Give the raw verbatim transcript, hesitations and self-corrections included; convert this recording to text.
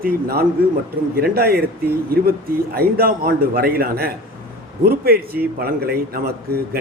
நான்கு மற்றும் இரண்டாயிரத்தி இருபத்தி ஐந்தாம் ஆண்டு வரையிலான குரு பெயர்ச்சி பலன்களை நமக்கு.